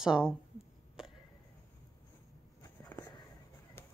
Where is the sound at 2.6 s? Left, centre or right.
Centre.